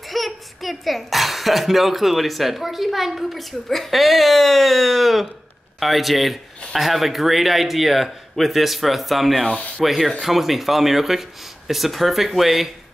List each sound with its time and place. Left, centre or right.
0.1 s speech: centre